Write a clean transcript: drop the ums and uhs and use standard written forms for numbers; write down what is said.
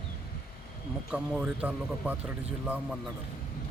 मुक्काम मोहरी, तालुका पाथर्डी, जिल्हा अहमदनगर.